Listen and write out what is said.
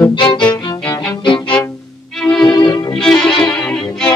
(no speech)